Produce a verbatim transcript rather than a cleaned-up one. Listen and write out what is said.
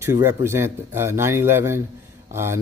To represent uh, nine eleven, uh,